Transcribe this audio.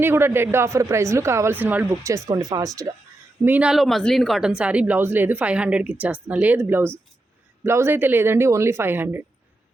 అన్నీ కూడా dead offer ప్రైజ్లు. కావాల్సిన వాళ్ళు బుక్ చేసుకోండి ఫాస్ట్గా. మీనాలో muslin cotton sari, blouse లేదు, 500కి ఇచ్చేస్తున్నా. లేదు బ్లౌజ్, బ్లౌజ్ అయితే లేదండి, ఓన్లీ 500.